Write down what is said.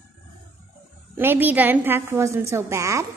Maybe the impact wasn't so bad?